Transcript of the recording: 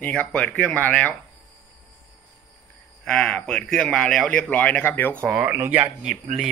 นี่ครับ เปิดเครื่องมาแล้ว เปิดเครื่องมาแล้วเรียบร้อยนะครับ เดี๋ยวขออนุญาตหยิบรี